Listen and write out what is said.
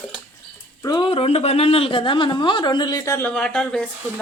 ఇప్పుడు 2 బనానాలు కదా, మనము 2 లీటర్ల వాటర్ వేసుకుందాం.